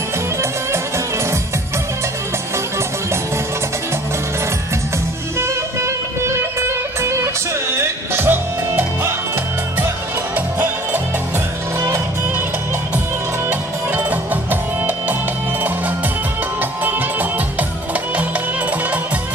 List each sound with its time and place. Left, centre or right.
0.4 s music: right
5.4 s music: right
10.3 s music: right
13.5 s music: right
16.8 s music: right